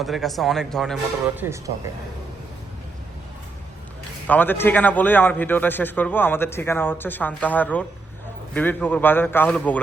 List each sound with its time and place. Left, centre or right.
0.0 s speech: centre
1.4 s speech: centre
4.3 s a man's voice: centre